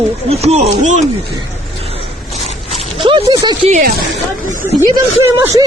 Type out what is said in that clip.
Ну чого, гоните? Що це таке? Їдемо в свою машину.